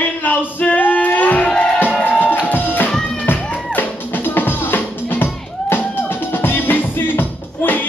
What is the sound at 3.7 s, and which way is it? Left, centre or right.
Drum, left.